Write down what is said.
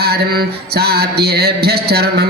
సాధ్యేభ్యశ్చర్మం.